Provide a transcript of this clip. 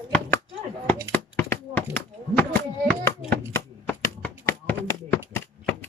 Good. Good idea, I'll make them.